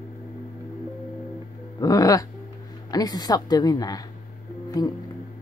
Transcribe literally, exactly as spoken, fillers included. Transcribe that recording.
Ugh. I need to stop doing that. I think.